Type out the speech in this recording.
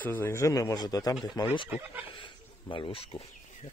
Zajrzymy może do tamtych maluszków. Maluszków.